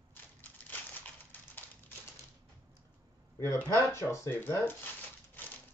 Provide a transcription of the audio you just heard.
We have a patch. I'll save that.